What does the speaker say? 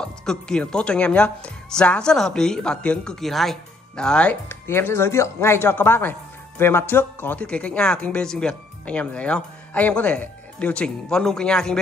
Cực kỳ là tốt cho anh em nhé. Giá rất là hợp lý và tiếng cực kỳ là hay. Đấy, thì em sẽ giới thiệu ngay cho các bác này. Về mặt trước có thiết kế kênh A, kênh B riêng biệt, anh em thấy không? Anh em có thể điều chỉnh volume kênh A, kênh B.